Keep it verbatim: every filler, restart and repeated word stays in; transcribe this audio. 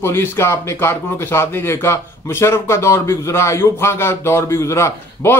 Police का अपने कारकुनों के साथ नहीं देखा। मुशर्रफ का दौर भी गुजरा, अयूब खान का दौर भी गुजरा, बहुत।